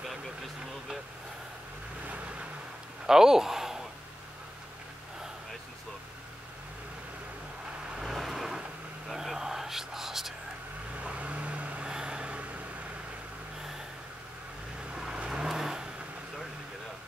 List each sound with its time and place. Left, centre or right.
2.0 s vehicle: centre
3.1 s a sound: centre
8.0 s vehicle: centre
9.1 s a sound: centre
11.0 s vehicle: centre
15.0 s vehicle: centre